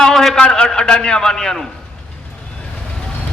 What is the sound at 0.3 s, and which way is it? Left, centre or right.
A man's voice, left.